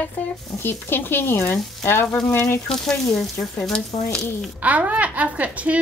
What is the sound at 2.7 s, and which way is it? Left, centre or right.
Speech, centre.